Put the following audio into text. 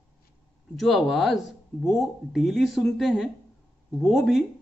जो आवाज़ वो डेली सुनते हैं वो भी।